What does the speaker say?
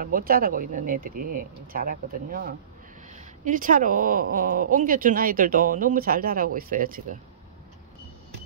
못 자라고 있는 애들이 자라거든요. 1차로 옮겨준 아이들도 너무 잘 자라고 있어요, 지금.